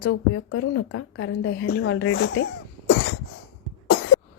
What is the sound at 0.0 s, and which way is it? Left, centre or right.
A woman's voice, left.